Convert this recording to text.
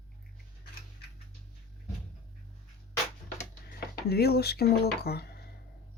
2 ложки молока.